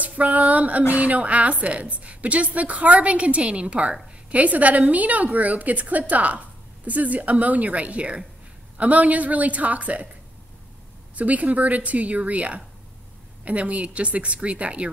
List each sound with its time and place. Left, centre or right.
0.0 s a woman's voice: right
11.1 s a woman's voice: right